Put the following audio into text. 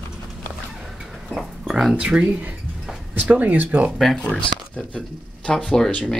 We're on 3. This building is built backwards. The top floor is your main.